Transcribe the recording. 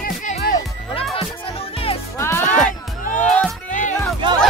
Wala pa sa Lunes! 1, 2, 3, go!